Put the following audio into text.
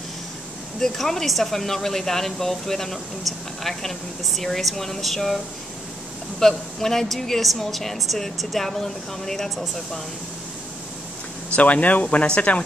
The comedy stuff I'm not really that involved with. I'm not. I kind of am the serious one on the show. But when I do get a small chance to dabble in the comedy, that's also fun. So I know when I sat down with